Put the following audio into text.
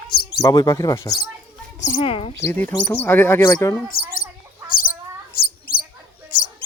বাবুই পাখির বাসা। হ্যাঁ। দেখি দেখি, থামো থামো, আগে আগে বাইক করো না।